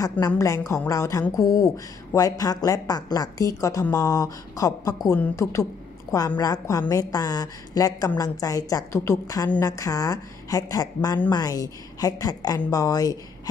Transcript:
กน้ำแรงของเราทั้งคู่ ไว้พักและปักหลักที่กทม ขอบพระคุณทุกๆความรักความเมตตาและกำลังใจจากทุกๆท่านนะคะ #บ้านใหม่ #แอนบอย